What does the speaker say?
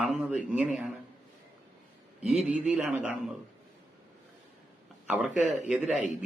കാണുന്നത് ഇങ്ങനെയാണ്, ഈ രീതിയിലാണ് കാണുന്നത്. അവർക്ക് എതിരായി,